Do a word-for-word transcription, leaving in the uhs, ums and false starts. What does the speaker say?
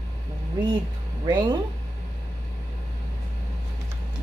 Reed ring.